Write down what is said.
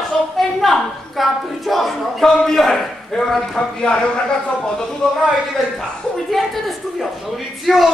E non capriccioso. Cambiare! È ora di cambiare, un ragazzo a modo, tu dovrai diventare ubbidiente ed studioso. Giudizioso.